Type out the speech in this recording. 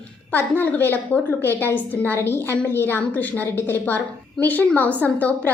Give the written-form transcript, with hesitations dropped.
14,000 కోట్లు కేటాయిస్తున్నారని ఎమ్మెల్యే రామకృష్ణారెడ్డి తెలిపారు. మిషన్ మౌసంతో.